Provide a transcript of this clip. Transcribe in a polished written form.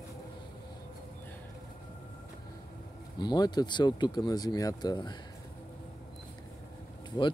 Моята цел тук на земята, твоята